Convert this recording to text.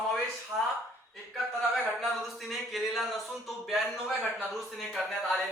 समावेश हा 71व्या घटना दुरुस्तीने केलेला नसून तो 92व्या घटना दुरुस्तीने करण्यात आलेला.